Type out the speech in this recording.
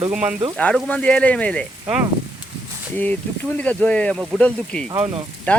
అడుగు మందు? అడుగు మందు వేయలే, ఏమేలే. ఈ దుక్కి ఉంది కదా, బుడ్డలు దుక్కి. అవును.